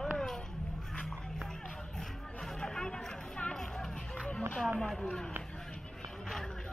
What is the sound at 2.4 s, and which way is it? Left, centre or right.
Music, centre.